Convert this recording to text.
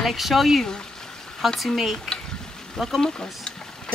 Like show you how to make Locomocos.